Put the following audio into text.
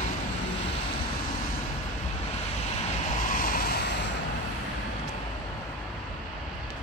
(no speech)